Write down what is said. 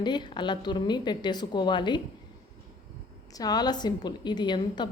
అలా తురిమి పెట్టేసుకోవాలి. చాలా సింపుల్. ఇది ఎంత.